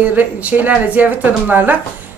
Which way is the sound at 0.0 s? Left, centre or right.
Right.